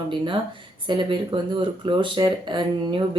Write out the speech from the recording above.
அப்படின்னா சில பேருக்கு வந்து ஒரு closure and new.